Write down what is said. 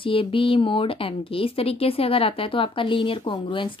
चाहिए B mod M के। इस तरीके से अगर आता है तो आपका लीनियर कॉन्ग्रुएंस।